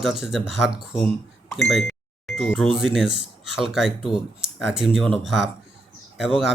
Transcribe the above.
যাচ্ছে যে ভাত ঘুম কিংবা একটু ড্রোজিনেস, হালকা একটু ঝিমঝিমানো ভাব। এবং।